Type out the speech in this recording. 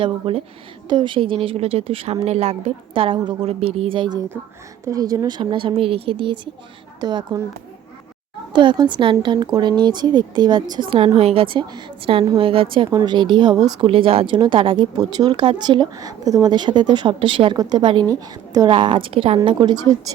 যাবো বলে। তো সেই জিনিসগুলো যেহেতু সামনে লাগবে, তাড়াহুড়ো করে বেরিয়ে যাই যেহেতু, তো সেই জন্য সামনাসামনি রেখে দিয়েছি। তো এখন স্নান টান করে নিয়েছি, দেখতেই পাচ্ছ স্নান হয়ে গেছে। এখন রেডি হব স্কুলে যাওয়ার জন্য। তার আগে প্রচুর কাজ ছিল, তো তোমাদের সাথে তো সবটা শেয়ার করতে পারিনি। তো আজকে রান্না করেছি হচ্ছে।